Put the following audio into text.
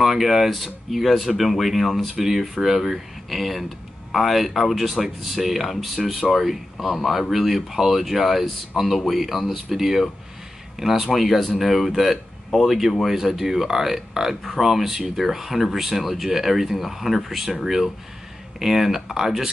On guys, you guys have been waiting on this video forever, and I would just like to say I'm so sorry. I really apologize on the wait on this video, and I just want you guys to know that all the giveaways I do, I promise you they're 100% legit, everything's 100% real, and I just